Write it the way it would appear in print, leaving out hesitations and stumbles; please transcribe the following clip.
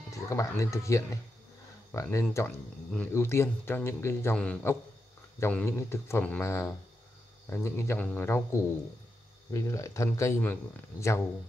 Thì các bạn nên thực hiện đấy. Bạn nên chọn ưu tiên cho những cái dòng ốc, dòng những cái thực phẩm mà những cái dòng rau củ với lại thân cây mà giàu.